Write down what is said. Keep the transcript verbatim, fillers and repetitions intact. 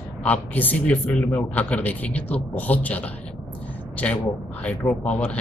आप किसी भी फील्ड में उठाकर देखेंगे तो बहुत ज़्यादा है, चाहे वो हाइड्रो पावर है।